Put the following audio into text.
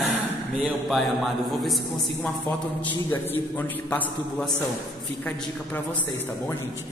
Meu pai amado, eu vou ver se consigo uma foto antiga aqui onde que passa a tubulação. Fica a dica pra vocês, tá bom, gente?